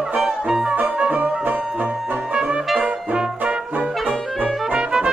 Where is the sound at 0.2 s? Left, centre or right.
Centre.